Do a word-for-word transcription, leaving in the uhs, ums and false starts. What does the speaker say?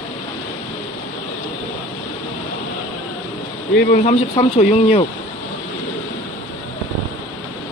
일 분 삼십삼 초 육육.